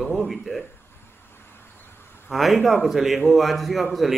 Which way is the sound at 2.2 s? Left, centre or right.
Centre.